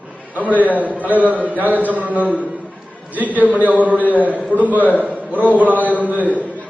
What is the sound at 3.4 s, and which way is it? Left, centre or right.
A man's voice, right.